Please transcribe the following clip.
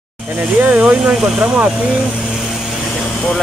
En el día de hoy nos encontramos aquí por la